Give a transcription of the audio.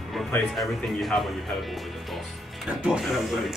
Replace everything you have on your pedal board with a Boss. Boss pedals.